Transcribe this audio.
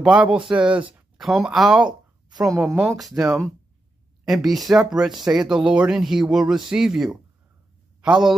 Bible says, come out from amongst them and be separate, saith the Lord, and he will receive you. Hallelujah.